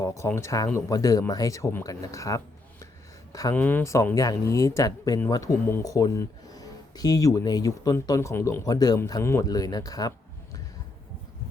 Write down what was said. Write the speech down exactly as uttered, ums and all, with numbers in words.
ของช้างหลวงพ่อเดิมมาให้ชมกันนะครับ ทั้งสองอย่างนี้จัดเป็นวัตถุมงคล ที่อยู่ในยุคต้นๆของหลวงพ่อเดิมทั้งหมดเลยนะครับ